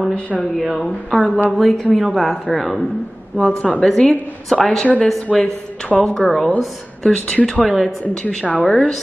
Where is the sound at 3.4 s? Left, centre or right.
Left.